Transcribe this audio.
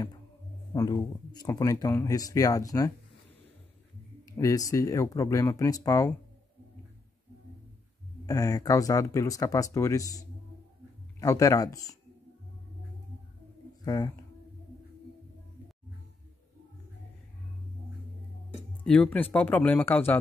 Quando os componentes estão resfriados, né? Esse é o problema principal causado pelos capacitores alterados, certo? E o principal problema causado